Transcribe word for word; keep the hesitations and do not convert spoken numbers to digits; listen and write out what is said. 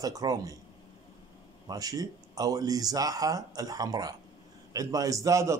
Bathchromy، ماشي، أو الإزاحة الحمراء. عندما يزداد.